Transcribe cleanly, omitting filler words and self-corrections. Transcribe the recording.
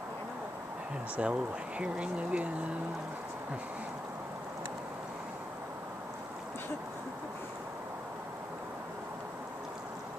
There's that little herring again.